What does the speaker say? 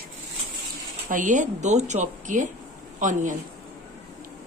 और ये 2 चॉप किए ऑनियन।